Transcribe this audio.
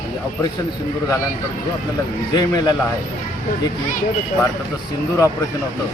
म्हणजे ऑपरेशन सिंदूर झाल्यानंतर जो आपल्याला विजय मिळालेला आहे, जे की भारताचं सिंदूर ऑपरेशन होतं.